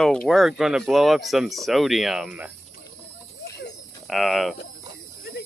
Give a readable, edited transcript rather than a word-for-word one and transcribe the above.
We're going to blow up some sodium.